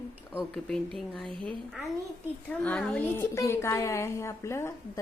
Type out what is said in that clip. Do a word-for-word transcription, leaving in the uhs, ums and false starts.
Okay, painting आहे. आणि तिथं माऊलीची. आणि हे काय आहे आपलं?